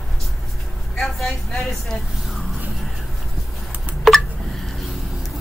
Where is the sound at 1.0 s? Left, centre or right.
Centre.